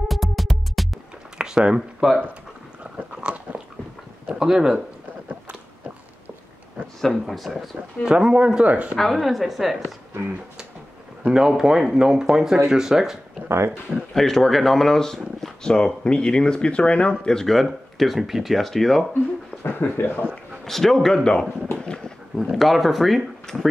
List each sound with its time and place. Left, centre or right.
0.1 s music: centre
1.4 s a sound: centre
2.8 s biting: centre
4.3 s speech: centre
5.3 s walk: centre
7.0 s a woman's voice: centre
8.0 s speech: centre
8.9 s a woman's voice: centre
11.2 s speech: centre
14.1 s speech: centre
19.6 s speech: left
20.6 s a woman's voice: centre
21.7 s a sound: centre
22.4 s speech: centre